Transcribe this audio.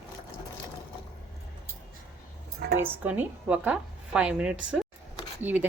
వేసుకొని ఒక 5 మినిట్స్ ఈ విధంగా.